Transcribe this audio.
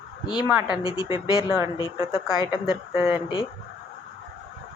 ఈ మాట అండి, ఇది పెబ్బేరులో అండి. ప్రతి ఒక్క ఐటెం దొరుకుతుందండి.